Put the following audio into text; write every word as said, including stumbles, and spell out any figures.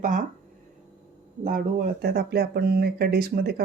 पहा, लाडू वळतात आपले. आपण एका डिशमध्ये.